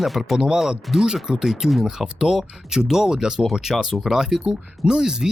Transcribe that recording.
Пропонувала дуже крутий тюнінг авто, чудово для свого часу графіку, ну і, звісно,